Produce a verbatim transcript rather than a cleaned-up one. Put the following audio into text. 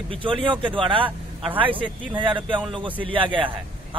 बिचौलियों के द्वारा अढ़ाई से तीन हजार रुपया उन लोगों से लिया गया है।